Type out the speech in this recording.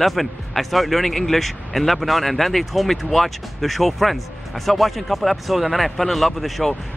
11, I started learning English in Lebanon, and then they told me to watch the show Friends. I started watching a couple episodes and then I fell in love with the show.